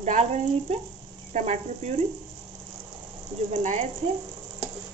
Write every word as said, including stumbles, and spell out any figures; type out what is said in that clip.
डाल रहे हैं यहीं पे टमाटर प्यूरी जो बनाए थे।